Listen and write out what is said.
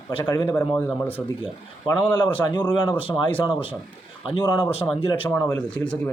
പക്ഷേ കഴിവിൻ്റെ പരമാവധി നമ്മൾ ശ്രദ്ധിക്കുക. പണമെന്നല്ല പ്രശ്നം, 500 രൂപയാണോ പ്രശ്നം, ആയുസാണോ പ്രശ്നം, 500ആണോ പ്രശ്നം, 5 ലക്ഷമാണോ വലുത് ചികിത്സയ്ക്ക് വേണ്ടി.